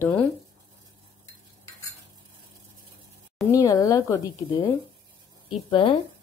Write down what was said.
தண்ணி நல்லா கொதிக்குது. இப்போ